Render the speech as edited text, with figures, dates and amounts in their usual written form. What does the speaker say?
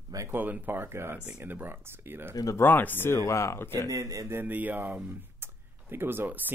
Van Cortlandt Park, I think in the Bronx, you know. In the Bronx too. Wow. Okay. And then the I think it was a